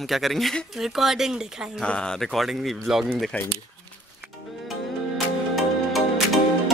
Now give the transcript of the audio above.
हम क्या करेंगे? रिकॉर्डिंग दिखाएंगे। हाँ, रिकॉर्डिंग नहीं, व्लॉगिंग दिखाएंगे।